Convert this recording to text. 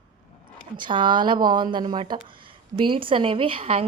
చాలా బాగుందన్నమాట. బీడ్స్ అనేవి హ్యాంగ్.